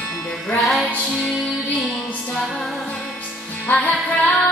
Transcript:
Under bright shooting stars, I have cried.